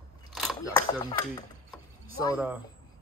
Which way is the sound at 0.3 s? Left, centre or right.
Centre.